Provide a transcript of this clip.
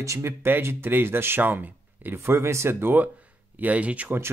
Mi Pad 3 da Xiaomi. Ele foi o vencedor e aí a gente continua.